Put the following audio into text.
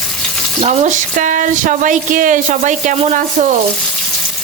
নমস্কার সবাইকে, সবাই কেমন আছো?